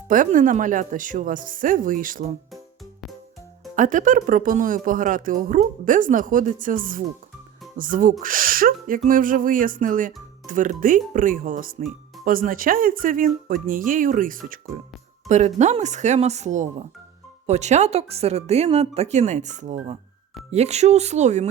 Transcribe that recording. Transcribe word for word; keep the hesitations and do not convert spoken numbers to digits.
Впевнена, малята, що у вас все вийшло. А тепер пропоную пограти у гру, де знаходиться звук. Звук Ш, як ми вже вияснили, твердий приголосний. Позначається він однією рисочкою. Перед нами схема слова. Початок, середина та кінець слова. Якщо у слові ми